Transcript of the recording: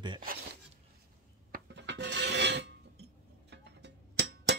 Bit.